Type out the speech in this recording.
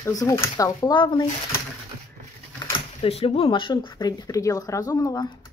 Звук стал плавный. То есть любую машинку в пределах разумного.